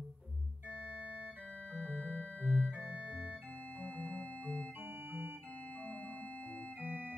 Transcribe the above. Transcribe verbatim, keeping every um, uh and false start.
(no speech)